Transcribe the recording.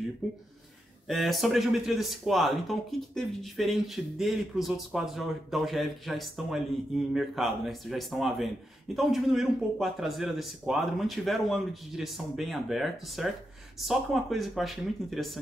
Tipo. Sobre a geometria desse quadro, então o que que teve de diferente dele para os outros quadros da UGEV que já estão ali em mercado, né, que já estão à venda? Então diminuíram um pouco a traseira desse quadro, mantiveram o ângulo de direção bem aberto, certo? Só que uma coisa que eu achei muito interessante